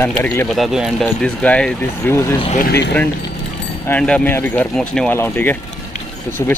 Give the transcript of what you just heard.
जानकारी के लिए बता दूं। And this guy, this views is very different. And मैं अभी घर पहुंचने वाला हूँ, ठीक है। तो सुबह।